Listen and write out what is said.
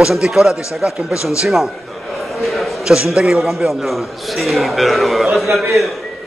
¿Vos sentís que ahora te sacaste un peso encima? Ya sos un técnico campeón, digamos. Sí, pero no me va.